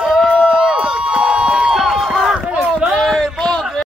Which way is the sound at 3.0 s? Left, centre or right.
Centre.